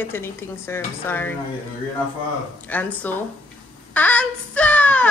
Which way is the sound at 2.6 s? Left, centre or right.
Centre.